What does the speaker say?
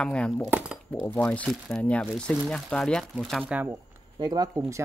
Ngàn bộ, bộ vòi xịt nhà vệ sinh nhá, toilet 100k bộ. Đây các bác cùng xem.